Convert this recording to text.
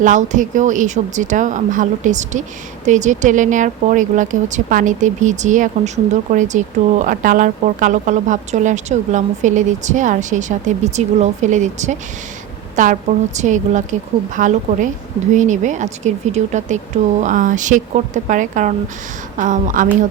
লাউ থেকেও এই সবজিটা ভালো টেস্টি। তো এই যে টেলে নেওয়ার পর এগুলাকে হচ্ছে পানিতে ভিজিয়ে এখন সুন্দর করে যে একটু টালার পর কালো কালো ভাব চলে আসছে, ওগুলো আম্মু ফেলে দিচ্ছে, আর সেই সাথে বিচিগুলোও ফেলে দিচ্ছে। তারপর হচ্ছে এগুলাকে খুব ভালো করে ধুয়ে নেবে। আজকের ভিডিওটাতে একটু শেক করতে পারে, কারণ আমি।